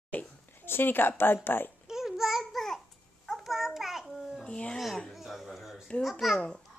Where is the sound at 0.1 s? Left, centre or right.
Left.